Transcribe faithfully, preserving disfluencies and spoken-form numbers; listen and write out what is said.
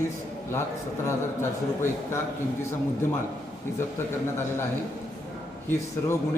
तीस लाख सतरा हजार चारशे रुपये इतका किमतीचा मुद्देमाल ही जप्त करण्यात आलेला आहे. ही सर्व गुन्हे.